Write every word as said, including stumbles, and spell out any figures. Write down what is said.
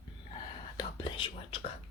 Dobre siłeczka.